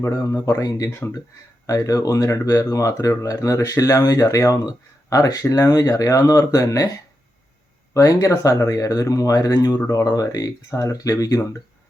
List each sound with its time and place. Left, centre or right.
0.4 s speech: left
7.9 s speech: left